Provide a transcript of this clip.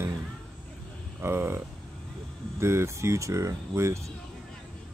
The future with.